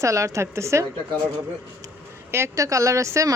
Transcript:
সালোয়ার থাকতেছে। এটা একটা কালার হবে। একটা কালার আছে।